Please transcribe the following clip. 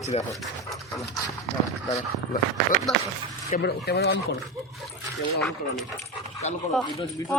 দেখো, দাঁড়া, দাঁড়া, দাঁড়া, camera camera on করো, ক্যামেরা অন করো, চালু করো, ভিডিও ভিডিও।